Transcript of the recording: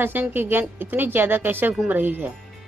हसीन की गेंद इतनी ज़्यादा कैसे घूम रही है।